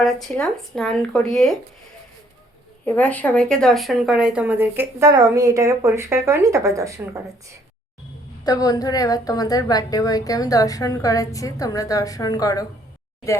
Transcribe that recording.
করাচ্ছিলাম স্নান করিয়ে। এবার সবাইকে দর্শন করাই তোমাদেরকে। দাঁড়াও, আমি এটাকে পরিষ্কার করে নিই, তারপর দর্শন করাচ্ছি। তো বন্ধুরা, এবার তোমাদের বার্থডে বয়কে আমি দর্শন করাচ্ছি, তোমরা দর্শন করো।